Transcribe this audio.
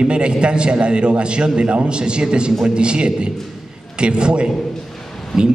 Primera instancia la derogación de la 11757, que fue ni